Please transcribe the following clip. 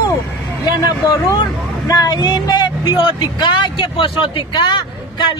Για να μπορούν να είναι ποιοτικά και ποσοτικά καλύτερα.